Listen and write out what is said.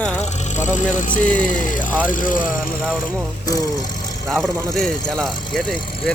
పడవ మీద వచ్చి ఆరుగురు అన్న రావడం అన్నది చాలా గ్రేట్.